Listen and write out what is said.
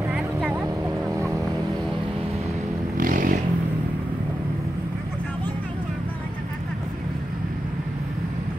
Baru jalan.